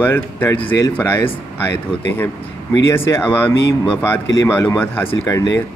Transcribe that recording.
पर दर्ज ज़ैल फ़राइज़ आयद होते हैं। मीडिया से अवामी मफाद के लिए मालूमात हासिल करने।